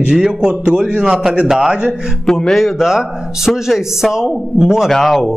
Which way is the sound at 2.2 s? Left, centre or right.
Centre.